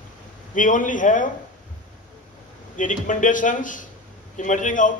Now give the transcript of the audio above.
We only have the recommendations emerging out.